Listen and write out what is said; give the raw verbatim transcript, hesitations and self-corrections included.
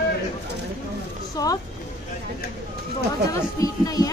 Soft, बहुत ज़्यादा sweet नहीं है।